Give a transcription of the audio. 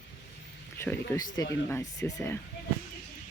Şöyle göstereyim ben size.